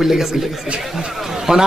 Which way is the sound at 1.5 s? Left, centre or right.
Right.